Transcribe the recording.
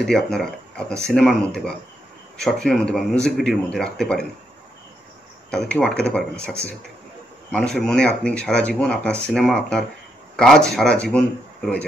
যদি আপনারা আপনার সিনেমার মধ্যে বা শর্ট ফিল্মের মধ্যে বা মিউজিক ভিডিওর মধ্যে রাখতে পারেন, তাহলে কেউ আটকাতে পারবে না সাকসেস হতে। মানুষের মনে আপনি সারা জীবন, আপনার সিনেমা, আপনার কাজ সারা জীবন রয়ে যাবে।